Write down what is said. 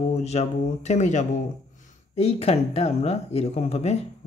যাব, থেমে যাব। এইখানটা আমরা এরকমভাবে।